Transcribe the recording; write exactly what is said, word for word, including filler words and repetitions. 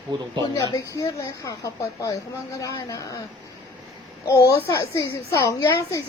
พูดตรงๆ คุณอย่า นะ ไปเครียดเลยค่ะเขาปล่อยปล่อยเขามั่งก็ได้นะอ่ะโอ้สี่สิบสองย่างสี่